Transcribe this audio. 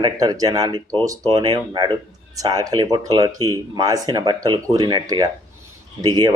Conductor జనాన్ని తోస్తూనే ఉన్నాడు. చాకలి బుట్టలోకి మాసిన బట్టలు కూరినట్టుగా. దిగే.